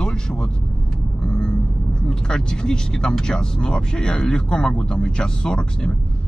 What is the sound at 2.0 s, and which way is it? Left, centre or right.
Speech, centre.